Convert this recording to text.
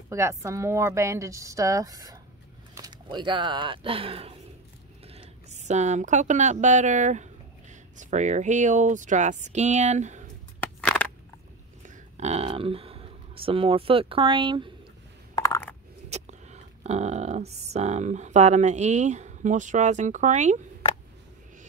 We got some more bandage stuff. We got some coconut butter. It's for your heels, dry skin. Some more foot cream. Some vitamin E moisturizing cream.